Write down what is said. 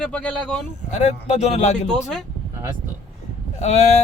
પગે લાગવાનું? અરે, બધાને લાગેલું છે. તોપ હે? હાસ તો. હવે.